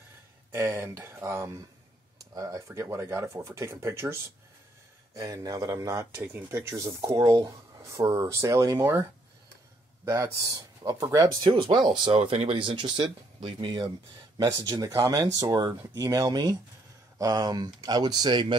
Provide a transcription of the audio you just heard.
And I forget what I got it for taking pictures. And now that I'm not taking pictures of coral for sale anymore, that's up for grabs too as well. So if anybody's interested, leave me a message in the comments or email me. I would say